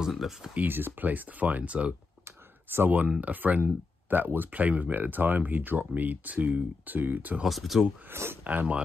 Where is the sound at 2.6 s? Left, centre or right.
Right.